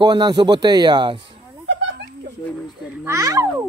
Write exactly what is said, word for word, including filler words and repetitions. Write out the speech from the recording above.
Conan sus botellas. Soy mister Nana.